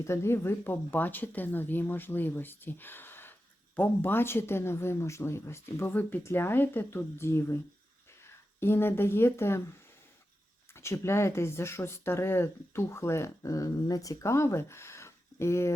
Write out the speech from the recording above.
І тоді ви побачите нові можливості. Побачите нові можливості, бо ви петляєте тут, діви, і не даєте, чіпляєтесь за щось старе, тухле, нецікаве. І